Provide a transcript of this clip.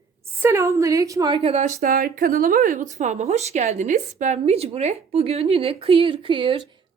Selamünaleyküm arkadaşlar. Kanalıma ve mutfağıma hoş geldiniz. Ben Mecbure. Bugün yine kıyır kıyır,